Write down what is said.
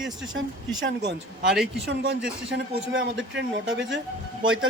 Station Kishanganj, আর এই কিষানগঞ্জ স্টেশনে পৌঁছবে আমাদের ট্রেন 9টা বেজে 45।